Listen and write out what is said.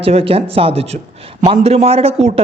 കാഴ്ചവെക്കാൻ സാധിച്ചു. മന്ത്രിമാരുടെ കൂട്ട.